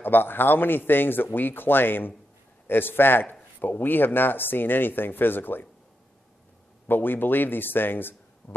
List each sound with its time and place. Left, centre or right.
0.0 s a man's voice: left
6.9 s a man's voice: left